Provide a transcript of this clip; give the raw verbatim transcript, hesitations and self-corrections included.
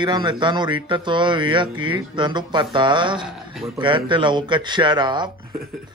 Mira dónde están ahorita todavía aquí, dando patadas. Cállate la boca, shut up.